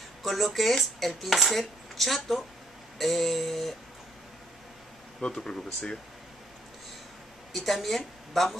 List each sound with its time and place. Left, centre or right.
0.2 s speech: centre
5.3 s speech: centre
7.5 s speech: centre